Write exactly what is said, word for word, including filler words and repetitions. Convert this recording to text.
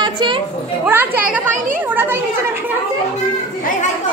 আছে, ওরা জায়গা পায়নি, ওরা তাই নিচে নেমে গেছে।